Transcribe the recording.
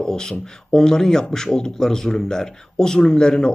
olsun. Onların yapmış oldukları zulümler, o zulümlerine